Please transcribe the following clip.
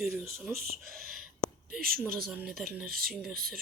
Görüyorsunuz. 5 numara zannedenler için gösteriyorum.